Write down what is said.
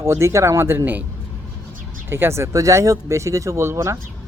অধিকার আমাদের নেই, ঠিক আছে? তো যাই হোক, বেশি কিছু বলবো না।